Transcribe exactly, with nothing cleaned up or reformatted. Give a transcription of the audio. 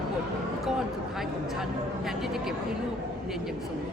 หมดก้อนสุดท้ายของฉันแทนที่จะเก็บให้ลูกเรียนอย่างสูง